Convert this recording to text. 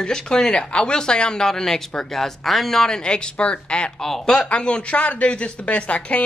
Just clean it out. I will say I'm not an expert, guys. I'm not an expert at all. But I'm going to try to do this the best I can.